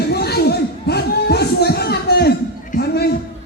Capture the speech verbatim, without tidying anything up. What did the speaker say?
สวยทัน โอ้สวยมากเลย ทันไหม